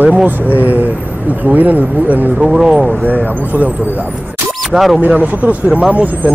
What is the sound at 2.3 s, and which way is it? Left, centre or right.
Speech, centre.